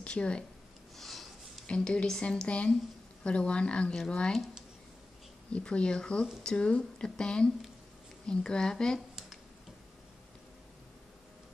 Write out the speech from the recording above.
Secure it. And do the same thing for the one on your right. You put your hook through the band and grab it.